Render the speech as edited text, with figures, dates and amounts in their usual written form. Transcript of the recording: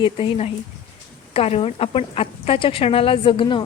येतही नाही. कारण आपण आत्ताच्या क्षणाला जगणं.